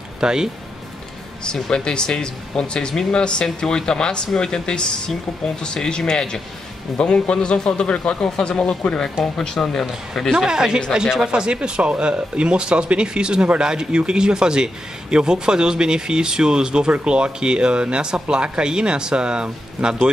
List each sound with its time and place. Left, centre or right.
0.2 s speech: centre
1.4 s a man's voice: left
10.3 s speech: centre